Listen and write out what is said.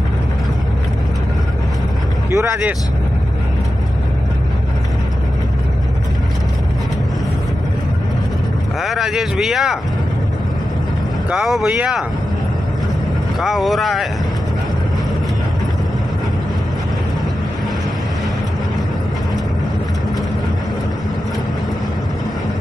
क्यों राजेश? है राजेश भैया, का हो भैया, का हो रहा है?